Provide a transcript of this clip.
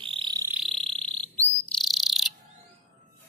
(no speech)